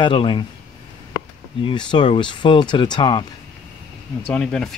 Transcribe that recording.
Settling. You saw it was full to the top. It's only been a few.